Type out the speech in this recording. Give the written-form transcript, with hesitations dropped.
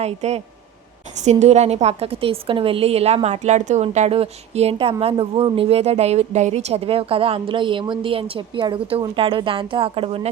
అయితే సింధూరాన్ని పక్కకు తీసుకుని వెళ్ళి ఇలా మాట్లాడుతూ ఉంటాడు. ఏంటమ్మా నువ్వు నివేద డైరీ చదివావు కదా, అందులో ఏముంది అని చెప్పి అడుగుతూ ఉంటాడు. దాంతో అక్కడ ఉన్న.